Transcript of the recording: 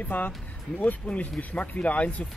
Den ursprünglichen Geschmack wieder einzuführen.